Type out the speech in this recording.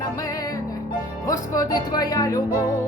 На мене, Господи, твоя любов.